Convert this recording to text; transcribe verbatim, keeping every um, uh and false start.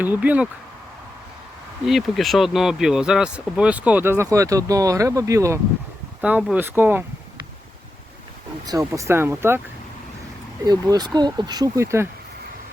Голубінок. І поки що одного білого. Зараз обов'язково, де знаходите одного гриба білого, там обов'язково це поставимо так. І обов'язково обшукуйте.